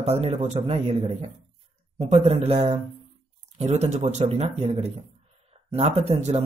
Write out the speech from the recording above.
17 போச்சு அப்படின்னா 7 கிடைக்கும். 32ல் 25 போச்சு அப்படின்னா 7 கிடைக்கும். 45ல்.